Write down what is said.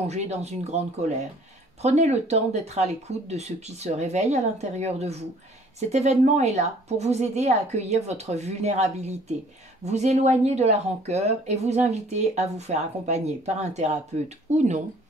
Dans une grande colère. Prenez le temps d'être à l'écoute de ce qui se réveille à l'intérieur de vous. Cet événement est là pour vous aider à accueillir votre vulnérabilité, vous éloigner de la rancœur et vous inviter à vous faire accompagner par un thérapeute ou non.